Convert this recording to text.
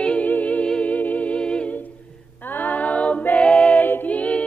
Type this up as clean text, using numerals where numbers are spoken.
I'll make it.